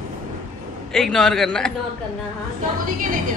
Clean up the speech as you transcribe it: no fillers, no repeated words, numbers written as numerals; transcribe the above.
Ignore करना। Ignore करना, हाँ।